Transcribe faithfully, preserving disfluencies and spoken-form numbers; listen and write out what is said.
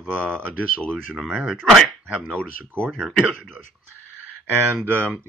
uh, a dissolution of marriage. Right. Have notice of court hearing. Yes, it does. And um,